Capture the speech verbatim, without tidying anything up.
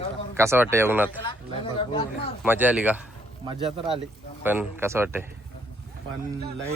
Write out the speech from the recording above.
कसं वाटतंय या उन्हात? मजा आली का? मजा तर आली. पण कसं वाटतंय? पण लय.